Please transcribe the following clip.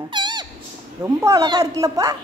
ரொம்ப அழகா இருக்குல்லப்பா.